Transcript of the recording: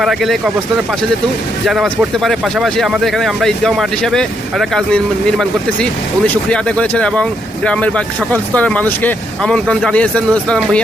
মারা গেলে কবরস্থানের পাশে যেহেতু জানামাজ পড়তে পারে, পাশাপাশি আমাদের এখানে আমরা ঈদগাঁও মাঠ হিসেবে একটা কাজ নির্মাণ করতেছি। উনি শুকরিয়া আদায় করেছেন এবং গ্রামের বা সকল স্তরের মানুষকে আমন্ত্রণ জানিয়েছেন নুর ইসলাম ভূঁইয়া।